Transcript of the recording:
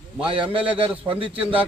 మా ఎమ్మెల్యే గారు స్పందించిన.